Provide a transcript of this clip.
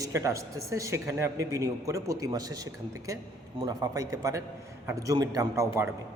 Estate আসতেছে, সেখানে আপনি বিনিয়োগ করে প্রতি মাসে সেখান থেকে মুনাফা পাইতে পারেন, আর জমির দামটাও বাড়বে।